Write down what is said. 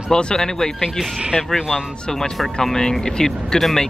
Anyway, thank you everyone so much for coming. If you couldn't make